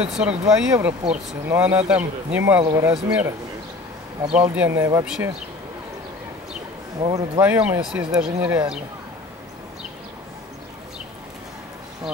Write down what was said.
42 евро порция, но она там немалого размера. Обалденная вообще. Говорю, вдвоем ее съесть даже нереально.